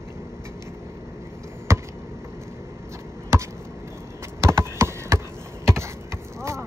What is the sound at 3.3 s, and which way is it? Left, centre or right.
Chop, right.